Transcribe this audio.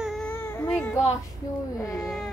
Oh my gosh, Yuri.